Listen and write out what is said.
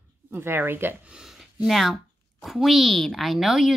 Very good. Now, queen. I know you